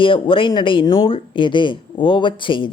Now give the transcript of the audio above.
உரைநடை நூல் எது? ஓவச் செய்தி.